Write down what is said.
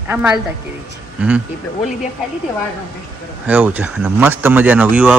આ માલદા કેરી છે. એ ઓલી બે ખાઈ લીધી, વાળનો ટેસ્ટ કરો. એવું છે. અને મસ્ત મજાનો વ્યૂ.